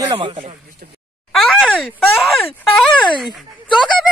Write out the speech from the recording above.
மக்களே.